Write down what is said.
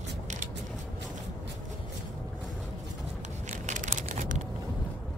(no speech)